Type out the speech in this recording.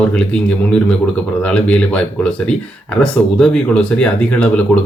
அவர்களுக்கு இங்கே முன்னுரிமை கொடுக்கப்படுறதால வேலை வாய்ப்புகளோ சரி, அரச உதவிகளோ சரி அதிக அளவில் கொடுக்க.